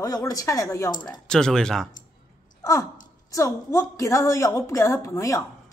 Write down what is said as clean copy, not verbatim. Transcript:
我要我的钱再给要过来。这是为啥？啊，这我给他他要，我不给他他不能要。